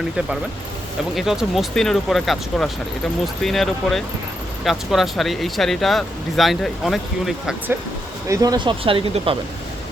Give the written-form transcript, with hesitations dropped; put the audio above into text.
নিতে পারবেন। এবং এটা হচ্ছে মসলিনের উপরে কাজ করা শাড়ি। এটা মসলিনের উপরে কাজ করা শাড়ি। এই শাড়িটা ডিজাইনটা অনেক ইউনিক থাকছে। এই ধরনের সব শাড়ি কিন্তু পাবেন।